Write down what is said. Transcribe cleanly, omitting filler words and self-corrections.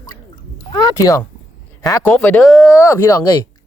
พี่น้อง หากบไว้เด้อพี่น้องเอ้ย